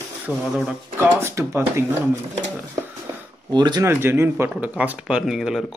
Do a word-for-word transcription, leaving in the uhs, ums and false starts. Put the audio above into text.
So அதோட cost பார்த்தீங்கன்னா நம்ம இந்த ஒரிஜினல் ஜென்யூன் பார்ட்டோட காஸ்ட் பாருங்க இதில் இருக்கும்.